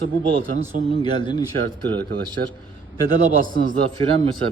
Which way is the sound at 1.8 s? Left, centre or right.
Centre.